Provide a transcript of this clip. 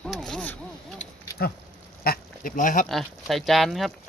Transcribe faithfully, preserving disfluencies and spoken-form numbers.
อ่ะเรียบร้อยครับ อ่ะใส่จานครับ